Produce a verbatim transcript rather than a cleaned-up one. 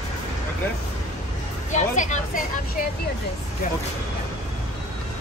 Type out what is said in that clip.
Address? Yeah, I've, sent, I've, sent, I've shared the address. Okay.